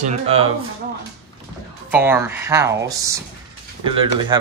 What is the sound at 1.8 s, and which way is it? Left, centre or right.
Speech, centre.